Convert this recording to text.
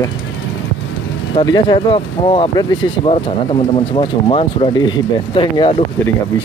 Tadinya saya tuh mau update di sisi barat sana teman-teman semua, cuman sudah di benteng ya, aduh jadi nggak bisa.